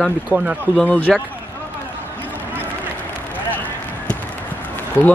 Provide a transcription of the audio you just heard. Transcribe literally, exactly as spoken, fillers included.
Bir korner kullanılacak.